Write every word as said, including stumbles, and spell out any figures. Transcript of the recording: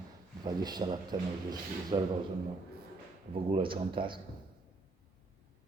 dwadzieścia lat temu już zerwał ze mną w ogóle kontakt.